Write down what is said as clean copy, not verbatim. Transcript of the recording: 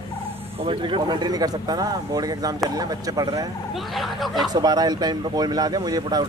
Commentary नहीं कर सकता ना, बोर्ड के एग्जाम चल रहे हैं, बच्चे पढ़ रहे हैं। 112 हेल्पलाइन पर कॉल मिला दिया मुझे।